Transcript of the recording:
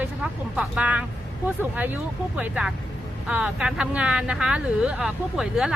ยเฉพาะกลุ่มเปราะบาง ผู้สูงอายุผู้ป่วยจาก การทำงานนะคะ หรือผู้ป่วยเรื้อรัง